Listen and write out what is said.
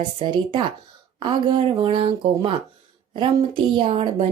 Sarita આગર વળાંકોમાં રમતિયાળ.